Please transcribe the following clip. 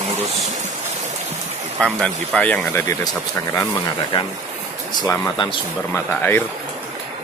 Pengurus IPAM dan HIPA yang ada di Desa Pesanggrahan mengadakan selamatan sumber mata air.